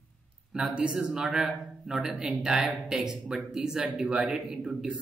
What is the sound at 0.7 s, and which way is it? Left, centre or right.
A man's voice, centre.